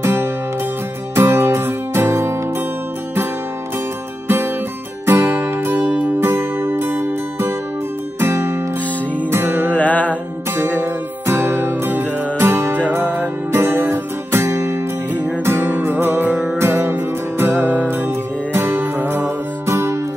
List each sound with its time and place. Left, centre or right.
0.0 s music: right
5.0 s music: right
5.8 s music: right
9.7 s music: left
10.5 s music: right
12.7 s music: right
19.6 s music: right